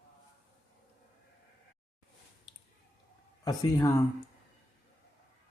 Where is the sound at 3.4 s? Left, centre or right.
Centre.